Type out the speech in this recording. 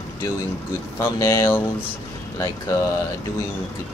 Doing good thumbnails, like doing good.